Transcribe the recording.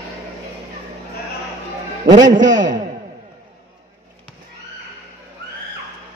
Lorenzo.